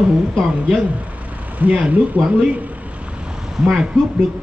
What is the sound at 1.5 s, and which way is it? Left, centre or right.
Speech, right.